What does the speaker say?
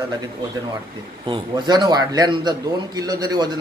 लगेच वजन वाढते. वजन वाढल्यानंतर 2 किलो जरी वजन.